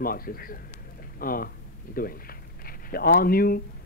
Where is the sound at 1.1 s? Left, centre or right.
Left.